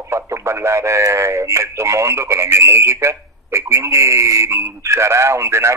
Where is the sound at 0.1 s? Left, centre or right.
Right.